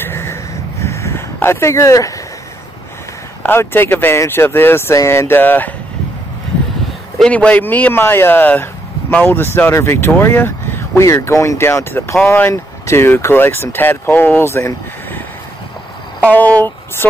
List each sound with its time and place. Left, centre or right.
0.0 s a sound: left
3.4 s speech: left
4.9 s speech: left
5.4 s speech: left
7.2 s speech: centre
7.9 s speech: left
11.1 s speech: left
14.4 s speech: left
16.2 s speech: left